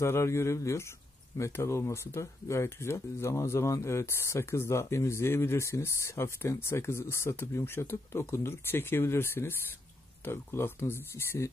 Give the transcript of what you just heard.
Zarar görebiliyor. Metal olması da gayet güzel. Zaman zaman evet sakızla temizleyebilirsiniz. Hafiften sakızı ıslatıp yumuşatıp dokundurup çekebilirsiniz. Tabii kulaklığınız.